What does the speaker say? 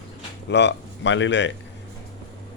เลาะมาเรื่อยๆ